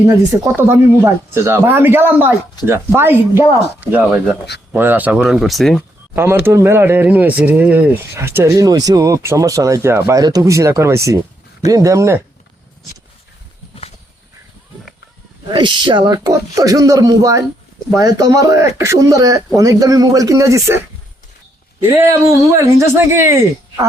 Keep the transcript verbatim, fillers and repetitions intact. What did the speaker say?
কিনে দিছে, কত দামি মোবাইল। আচ্ছা, যা। ভাই, আমি গেলাম ভাই। যা। ভাই, গেলাম। যা ভাই যা, মনের আশা পূরণ করছি। আমার তোর মেলা ঋণ হয়েছে রে। আচ্ছা, ঋণ হয়েছে হোক, সমস্যা নাই, তা বাইরে তো খুশি রাখার পাইছি, ঋণ দেম নে। এই শালা, কত সুন্দর মোবাইল! ভাই তো আমার একটা সুন্দর অনেক দামি মোবাইল কিনে দিছে। রে আবু, মোবাইল কিনছস নাকি?